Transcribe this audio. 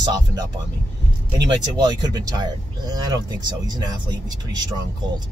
Softened up on me. And you might say, well, he could have been tired. I don't think so. He's an athlete. He's pretty strong colt.